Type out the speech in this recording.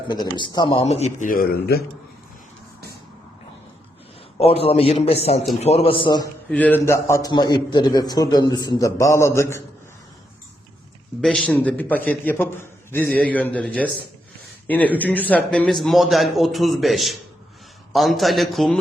Serpmelerimiz tamamı ip ile örüldü. Ortalama 25 santim torbası. Üzerinde atma ipleri ve fır döndüsünde bağladık. Beşinde bir paket yapıp Rize'ye göndereceğiz. Yine üçüncü serpmemiz model 35. Antalya Kumlu.